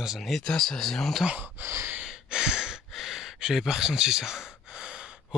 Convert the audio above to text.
Dans un état, ça faisait longtemps. J'avais pas ressenti ça.